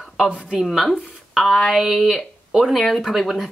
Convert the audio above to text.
Of the month. I ordinarily probably wouldn't have